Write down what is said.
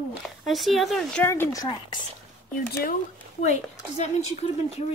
I see other Jargon tracks. You do? Wait, does that mean she could have been carried?